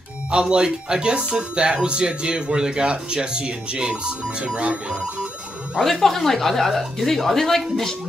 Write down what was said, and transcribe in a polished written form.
I'm like, I guess that was the idea of where they got Jessie and James in Team Rocket. Are they fucking like, are they like